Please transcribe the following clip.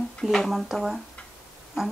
Лермонтова.